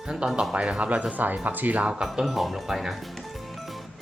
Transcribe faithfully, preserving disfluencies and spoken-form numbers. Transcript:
ขั้นตอนต่อไปนะครับ เราจะใส่ผักชีลาวกับต้นหอมลงไปนะ